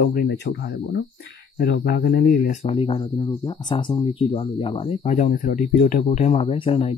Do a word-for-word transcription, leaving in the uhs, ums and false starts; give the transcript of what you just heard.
သုံး frame နဲ့ချုပ်ထားတယ်ပေါ့နော်။အဲ့တော့ဘာဂဏန်းလေးတွေလဲဆိုတာလေးကတော့ကျွန်တော်တို့ကအစအဆုံးလေးကြည့်သွားလို့ရပါတယ်။ဘာကြောင့်လဲဆိုတော့ဒီဗီဒီယိုတစ်ပုဒ်ထဲမှာပဲဆယ့်နှစ်နာရီ။